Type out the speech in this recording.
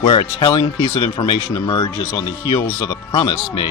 Where a telling piece of information emerges on the heels of a promise made.